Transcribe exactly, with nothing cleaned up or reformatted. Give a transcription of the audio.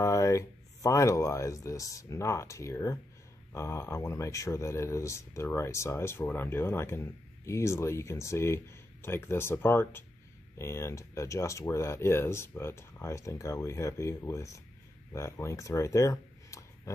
I finalize this knot here, uh, I want to make sure that it is the right size for what I'm doing. I can easily, you can see, take this apart and adjust where that is, but I think I'll be happy with that length right there.